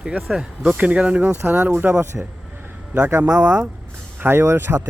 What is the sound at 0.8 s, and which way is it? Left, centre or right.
Speech, centre.